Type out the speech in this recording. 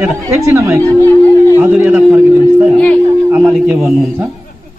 यता एकछिन आमा, एकछिन। हजुर यता फर्किदिनुहोस् त। आमाले के भन्नुहुन्छ?